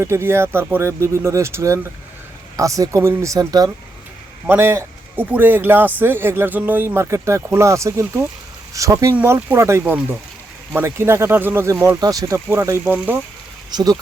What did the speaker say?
Cafeteria, তারপরে বিভিন্ন restaurant আছে, কমিউনিটি সেন্টার, মানে উপরে এগুলা আছে, এগুলার জন্যই মার্কেটটা খোলা আছে। কিন্তু শপিং মল পুরাটাই বন্ধ, মানে কেনাকাটার জন্য যে মলটা সেটা পুরাটাই বন্ধ, শুধু।